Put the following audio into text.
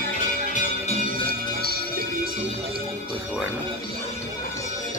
Pues bueno.